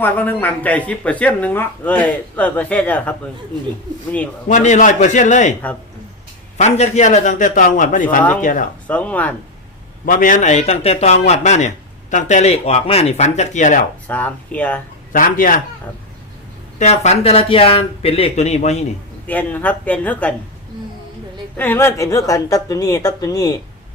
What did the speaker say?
วดวันหนึงมั่นใจ10%หนึงเนาะ 100%แล้วครับนี่ งวดนี้100%เลย ครับ ฝันจักเที่ยแล้วตั้งแต่ตองวดมานี่ฝันจักเที่ยแล้ว สองวัน บ่แม่นไอ้ตั้งแต่ตองวดมาเนี่ย ตั้งแต่เลขออกมานี่ฝันจักเที่ยแล้ว สามเทีย สามเที่ย ครับ แต่ฝันแต่ละเที่ยเป็นเลขตัวนี้บ่ฮี่นี่ เปลี่ยนครับเปลี่ยนเท่ากัน เป็นเลข เอ้ยมันเป็นเท่ากันตับตัวนี้ตับตัวนี้